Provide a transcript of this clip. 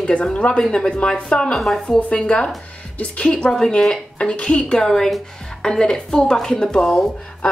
I'm rubbing them with my thumb and my forefinger. Just keep rubbing it and you keep going and let it fall back in the bowl.